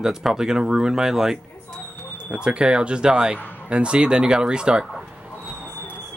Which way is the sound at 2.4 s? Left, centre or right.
Centre.